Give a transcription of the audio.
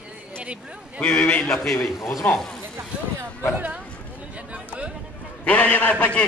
Il y a des bleus. Oui, il l'a pris, oui, heureusement. Voilà. Et là, il y en a un paquet.